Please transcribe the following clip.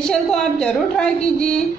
Facial को आप ज़रूर ट्राई कीजिए।